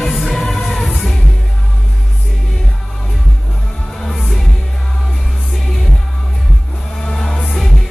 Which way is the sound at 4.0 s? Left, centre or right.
Centre.